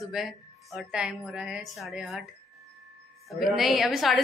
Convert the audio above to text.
सुबह और टाइम हो रहा है 8:30। अभी नहीं, अभी साढ़े।